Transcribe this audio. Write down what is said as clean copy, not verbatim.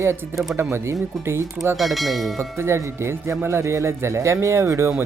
या चित्रपटामध्ये मी कुठेही चुका काढत नाहीये, फक्त ज्या डिटेल्स ज्या मला रिअलाइज झाल्या त्या मी या व्हिडिओमध्ये.